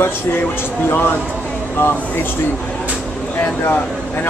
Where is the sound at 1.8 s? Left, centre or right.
Left.